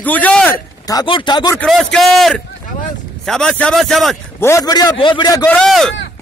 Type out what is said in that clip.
गुजर ठाकुर ठाकुर क्रॉस कर, शाबाश शाबाश शाबाश, बहुत बढ़िया बहुत बढ़िया गौरव।